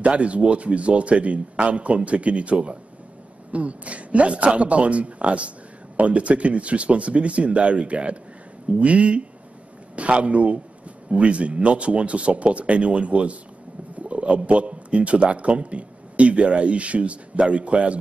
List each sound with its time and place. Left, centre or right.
0.0 s speech: right